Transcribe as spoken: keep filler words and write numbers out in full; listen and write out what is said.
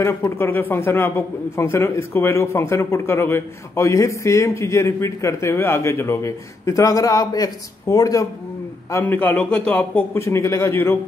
में पुट करोगे, फंक्शन में आपको फंक्शन इसको वैल्यू फंक्शन में पुट करोगे और यही सेम चीजें रिपीट करते हुए आगे चलोगे। इस तरह अगर आप एक्स फोर जब आप निकालोगे तो आपको कुछ निकलेगा जीरो।